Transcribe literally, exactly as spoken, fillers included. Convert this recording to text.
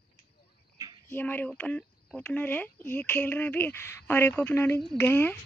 ये हमारे open opener है, ये खेल रहे हैं अभी, और एक ओपनर गए हैं।